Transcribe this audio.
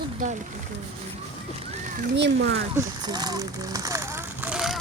Далі продовжуємо знімати це відео.